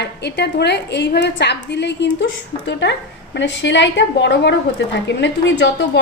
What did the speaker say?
এটা ধরে এইভাবে চাপ দিলেই কিন্তু সুতোটা মানে সেলাইটা বড় বড় হতে থাকে, মানে তুমি যত